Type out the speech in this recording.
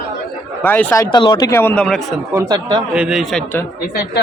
ভাই, সাইডটা লটে কেমন দাম রাখছেন? কোন সাইডটা? এই যে এই সাইডটা। এই সাইডটা।